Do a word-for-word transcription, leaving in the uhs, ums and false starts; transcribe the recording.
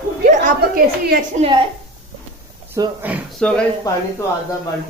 कि आपका कैसे रिएक्शन है? सो सो गाइस, पानी तो आधा बाल्टी।